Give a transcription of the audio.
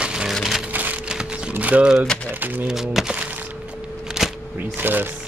And some Doug Happy Meals, Recess.